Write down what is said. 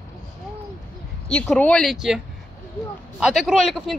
И кролики. А ты кроликов не